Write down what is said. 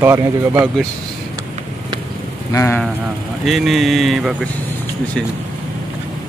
Trotoarnya juga bagus. Nah, ini bagus di sini.